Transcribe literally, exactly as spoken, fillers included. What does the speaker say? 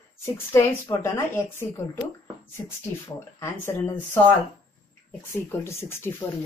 Six times போட்டோம்னா x equal to sixty four. Answer என்னது? Solve x equal to sixty four.